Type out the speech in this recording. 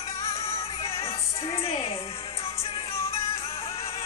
It's turning.